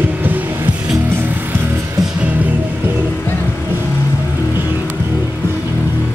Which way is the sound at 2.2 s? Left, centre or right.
Right.